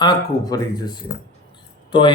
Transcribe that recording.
આખું ફરી જશે. તો.